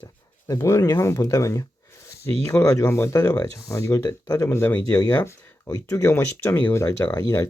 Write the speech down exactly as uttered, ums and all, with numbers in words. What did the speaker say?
자, 문은요, 한번 본다면요. 이제 이걸 가지고 한번 따져봐야죠. 어, 이걸 따, 따져본다면 이제 여기가 어, 이쪽에 오면 십 점이고 날짜가 이 날.